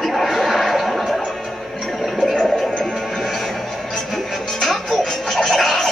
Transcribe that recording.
タコ。